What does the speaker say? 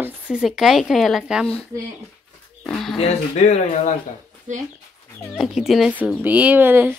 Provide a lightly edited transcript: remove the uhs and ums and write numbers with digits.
Si se cae, cae a la cama. Sí. Ajá. ¿Tiene sus víveres, doña Blanca? Sí. Aquí tiene sus víveres.